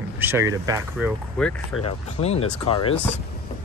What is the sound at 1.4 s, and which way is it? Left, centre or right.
Speech, centre.